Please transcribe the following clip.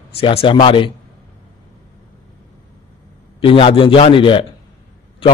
ဆရာဆရာမတွေ ပညာသင်ကြားနေတဲ့